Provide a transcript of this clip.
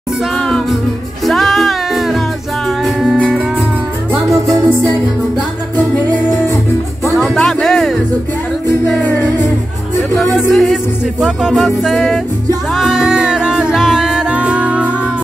Já era, já era. O amor quando chega não dá pra correr. Não dá mesmo. Mas eu quero viver. Eu corro esse risco se for com você. Já era, já era.